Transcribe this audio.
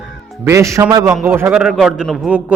বেশ সময় বঙ্গোপসাগরের গর্জন উপভোগ।